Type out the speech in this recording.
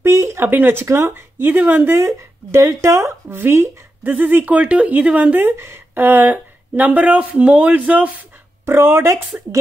P அப்படின்னு வச்சுக்கலாம். இது வந்து delta V, this is equal to இது வந்து number of moles of products.